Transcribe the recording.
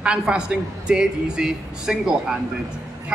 Handfasting, dead easy, single-handed.